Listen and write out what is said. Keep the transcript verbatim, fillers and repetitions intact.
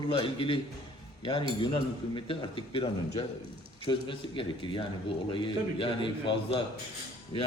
İlgili yani Yunan hükümeti artık bir an önce çözmesi gerekir. Yani bu olayı Tabii ki. yani fazla.